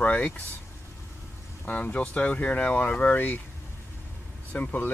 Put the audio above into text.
Brakes. I'm just out here now on a very simple